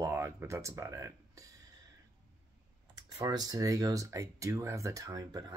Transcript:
Vlog, but that's about it. As far as today goes, I do have the time, but